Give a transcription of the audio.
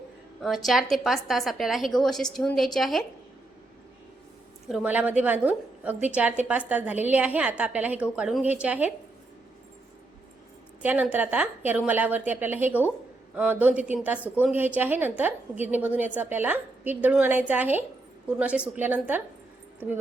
4 ते 5 तास आपल्याला हे गहू असेच ठेवून द्यायचे आहेत रुमालामध्ये बांधून. अगदी 4 ते 5 तास झालेले आहे. आता आपल्याला हे गहू काढून घ्यायचे आहेत. त्यानंतर आता या रुमालावरती आपल्याला हे गहू 2 ते 3 तास सुकवून घ्यायचे आहे. नंतर गिरणीमधून याचं आपल्याला पीठ दळून आणायचं आहे. पूर्ण असे सुकल्यानंतर तुम्ही.